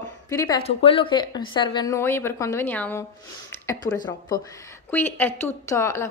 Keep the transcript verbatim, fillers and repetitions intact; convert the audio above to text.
Vi ripeto, quello che serve a noi per quando veniamo è pure troppo. Qui è tutta la